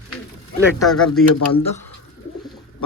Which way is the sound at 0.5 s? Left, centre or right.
Centre.